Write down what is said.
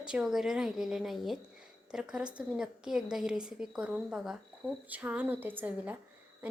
कच्चे वगैरे राहिलेले नाही आहेत. तर खरंच तुम्ही नक्की एकदा ही रेसिपी करून बघा, खूप छान होते चवीला.